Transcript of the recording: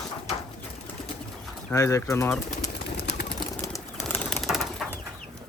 হ্যাঁ, এই যে একটা নর।